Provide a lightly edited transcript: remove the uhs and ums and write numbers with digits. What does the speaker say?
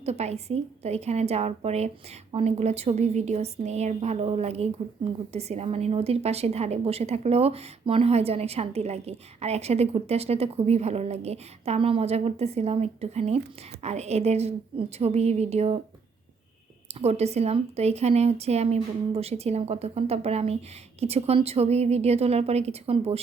তো পাইছি। তো এখানে যাওয়ার পরে অনেকগুলো ছবি ভিডিওস নেই আর ভালো লাগে ঘুরতেছিলাম, মানে নদীর পাশে ধারে বসে থাকলেও মনে হয় যে অনেক শান্তি লাগে, আর একসাথে ঘুরতে আসলে তো খুবই ভালো লাগে। তো আমরা মজা করতেছিলাম একটুখানি, আর এদের ছবি ভিডিও করতেছিলাম। তো এখানে হচ্ছে আমি বসেছিলাম কতক্ষণ, তারপরে আমি কিছুক্ষণ ছবি ভিডিও তোলার পরে কিছুক্ষণ বসে।